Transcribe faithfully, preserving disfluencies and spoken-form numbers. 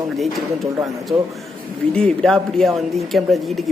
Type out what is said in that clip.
அவங்க ஜெயிச்சிருக்குன்னு சொல்கிறாங்க. ஸோ விடி விடாப்பிடியாக வந்து இன்கம் டேக்ஸ் ஈடிக்கு.